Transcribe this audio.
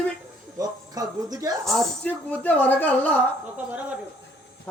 ఒక్క గుద్దుకే. అచ్చి గుద్దే వరకల్లా. ఒక బరబడు.